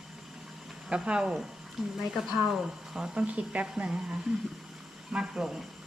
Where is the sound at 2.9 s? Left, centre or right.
Right.